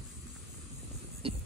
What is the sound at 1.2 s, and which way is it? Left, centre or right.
Music, centre.